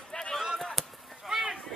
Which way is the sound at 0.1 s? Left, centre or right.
Left.